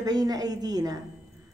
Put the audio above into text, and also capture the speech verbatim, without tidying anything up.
بين أيدينا.